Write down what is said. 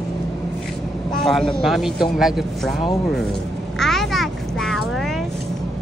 But mommy don't like the flower. I like flowers.